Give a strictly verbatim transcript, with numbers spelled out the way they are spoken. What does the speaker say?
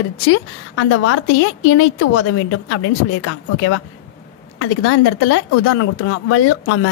அந்த வார்த்தையை இணைத்து ஓத வேண்டும் அப்படின்னு சொல்லியிருக்காங்க. ஓகேவா? அதுக்கு தான் இந்த இடத்துல உதாரணம் கொடுத்துருக்காங்க. வல்.